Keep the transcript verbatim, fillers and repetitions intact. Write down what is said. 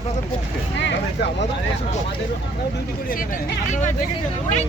আপনাদের পক্ষে, কারণ এটা আমাদের।